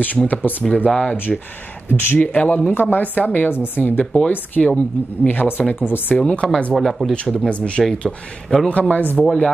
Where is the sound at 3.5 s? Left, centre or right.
Left.